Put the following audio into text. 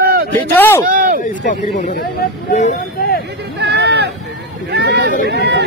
खींचो। इसको आखिरी।